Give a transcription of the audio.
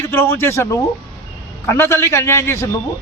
ద్రోహం చేశావు నువ్వు, కన్న తల్లికి అన్యాయం చేసిన నువ్వు.